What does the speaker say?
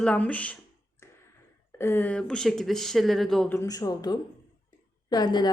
Hazırlanmış. Bu şekilde şişelere doldurmuş olduğum rendeler.